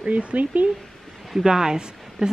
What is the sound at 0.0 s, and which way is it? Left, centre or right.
Speech, right.